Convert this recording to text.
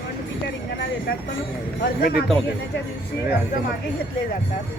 निवडणुकीच्या रिंगणात येतात, पण अर्ज मागे घेण्याच्या दिवशी अर्ज मागे घेतले जातात.